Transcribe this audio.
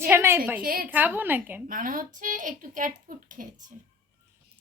বিছানায় পাই, খাবো না কেন? মানে হচ্ছে একটু ক্যাট ফুড খেয়েছে।